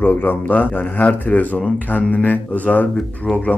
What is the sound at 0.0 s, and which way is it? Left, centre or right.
A man's voice, left.